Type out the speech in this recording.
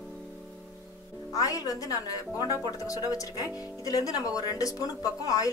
Oil வந்து நான் போண்டா போடுறதுக்கு சுட வச்சிருக்கேன். இதுலேருந்து நம்ம ஒரு 2 ஸ்பூனுக்கு பக்கம் ஆயில்.